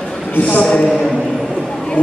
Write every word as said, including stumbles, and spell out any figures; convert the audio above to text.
Isabel.